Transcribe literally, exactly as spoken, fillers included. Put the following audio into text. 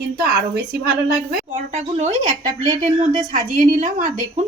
কিন্তু আরো বেশি ভালো লাগবে। পরোটাগুলোই একটা প্লেটের মধ্যে সাজিয়ে নিলাম। আর দেখুন।